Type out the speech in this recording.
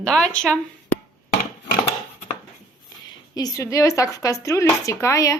Дача. І сюди ось так в кастрюлю стікає.